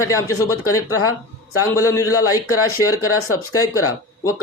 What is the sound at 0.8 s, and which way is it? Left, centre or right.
Speech, left.